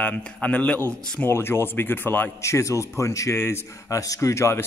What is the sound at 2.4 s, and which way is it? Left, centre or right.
A man's voice, left.